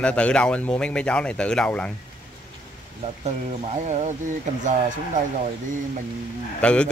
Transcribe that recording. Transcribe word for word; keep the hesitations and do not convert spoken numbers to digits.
Là từ đâu anh mua mấy bé chó này, từ đâu lận? Là từ mãi ở cái Cần Giờ xuống đây rồi đi mình. Từ.